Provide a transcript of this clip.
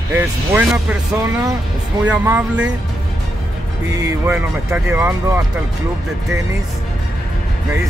Es buena persona, es muy amable y bueno, me está llevando hasta el club de tenis. Me dice